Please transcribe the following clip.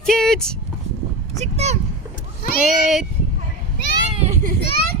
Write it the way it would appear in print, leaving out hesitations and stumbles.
2, 3. Çıktım. Evet.